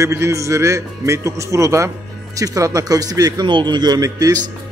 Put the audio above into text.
Bildiğiniz üzere Mate 9 Pro'da çift taraftan kavisli bir ekran olduğunu görmekteyiz.